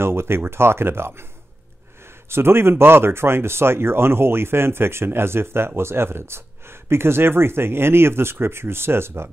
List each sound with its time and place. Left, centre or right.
0.0 s speech: right
2.2 s speech: right